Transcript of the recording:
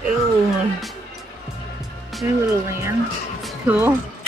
Ew. Their little land. Cool.